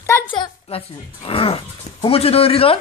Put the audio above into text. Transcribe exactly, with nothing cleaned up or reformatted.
Dansen. Laat zien. Hoe moet je doen, Ridwan?